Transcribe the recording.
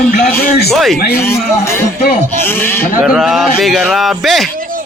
Vloggers. Hoy! Mayong ugto. Grabe, grabe.